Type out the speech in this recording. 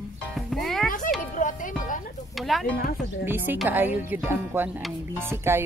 Next. Libro ate, magana do. Wala na. Busy kaayo gyud ang kwan ay busy kayo.